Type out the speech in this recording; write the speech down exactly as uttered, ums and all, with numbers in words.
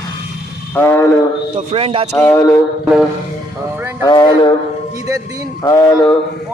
Hello. তো friend, আজকে hello. Friend, ঈদের দিন। হ্যালো।